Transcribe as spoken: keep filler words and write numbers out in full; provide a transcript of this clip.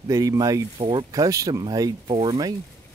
that he made for, custom made for me.